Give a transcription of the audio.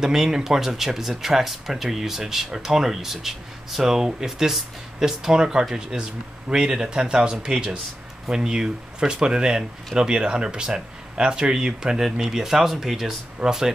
The main importance of the chip is it tracks printer usage or toner usage. So if this toner cartridge is rated at 10,000 pages, when you first put it in, it'll be at 100%. After you printed maybe 1,000 pages, roughly.